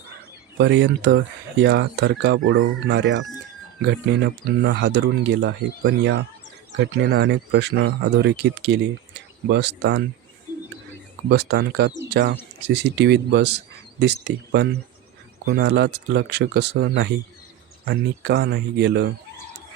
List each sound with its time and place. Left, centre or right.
0.6 s speech: right
4.6 s speech: right
11.3 s speech: right